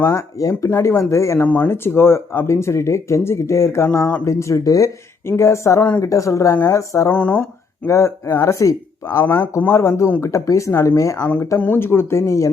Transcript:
அவன் என் பின்னாடி வந்து என்னை மன்னிச்சுக்கோ அப்படின்னு சொல்லிட்டு கெஞ்சிக்கிட்டே இருக்கானா அப்படின்னு சொல்லிட்டு இங்கே சரவணன் கிட்ட சொல்கிறாங்க. சரவணனும் இங்கே அரசி அவன் குமார் வந்து உங்ககிட்ட பேசினாலுமே அவன்கிட்ட மூஞ்சி கொடுத்து நீ.